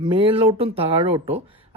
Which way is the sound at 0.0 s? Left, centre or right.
Centre.